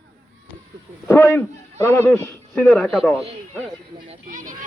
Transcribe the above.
Throw-in রামাজুস senior একাদশ।